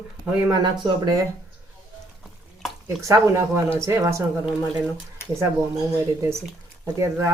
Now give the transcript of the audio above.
હવે એમાં નાખશું આપણે એક સાબુ નાખવાનો છે વાસણ કરવા માટેનો, એ સાબુ આમાં ઉમેરી દઈશું. અત્યારે.